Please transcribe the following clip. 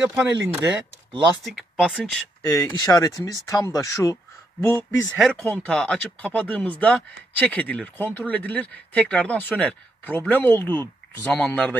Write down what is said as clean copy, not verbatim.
Panelinde lastik basınç işaretimiz tam da şu. Bu biz her kontağı açıp kapadığımızda check edilir, kontrol edilir, tekrardan söner. Problem olduğu zamanlarda.